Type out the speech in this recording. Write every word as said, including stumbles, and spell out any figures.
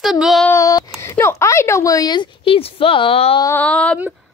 The ball. No, I know where he is. He's from.